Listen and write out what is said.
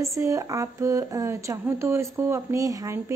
बस आप चाहो तो इसको अपने हैंड पे।